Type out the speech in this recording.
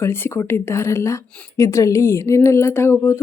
ಕಳಿಸಿಕೊಟ್ಟಿದ್ದಾರಲ್ಲ, ಇದರಲ್ಲಿ ಏನೇನೆಲ್ಲ ತಗೋಬೋದು.